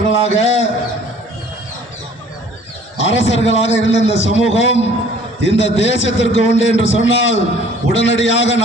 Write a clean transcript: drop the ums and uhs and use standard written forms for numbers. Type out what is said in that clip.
அரசர்களாக இருந்த இந்த சமூகம் இந்த தேசத்திற்கு உண்டு என்று சொன்னால் உடனடியாக.